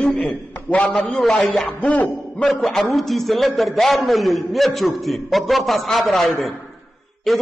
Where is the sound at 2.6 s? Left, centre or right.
Centre.